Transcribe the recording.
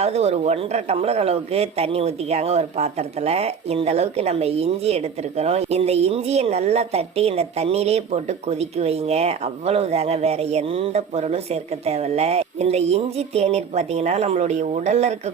அதாவது ஒரு 1.5 டம்ளர் அளவுக்கு தண்ணி ஊற்றிக்காங்க ஒரு பாத்திரத்தில். இந்த அளவுக்கு நம்ம இஞ்சி எடுத்திருக்கிறோம். இந்த இஞ்சியை நல்லா தட்டி இந்த தண்ணியிலே போட்டு கொதிக்க வைங்க. அவ்வளவுதாங்க, வேற எந்த பொருளும் சேர்க்க தேவையில்ல. இந்த இஞ்சி தேநீர் பார்த்தீங்கன்னா நம்மளுடைய உடல்ல இருக்க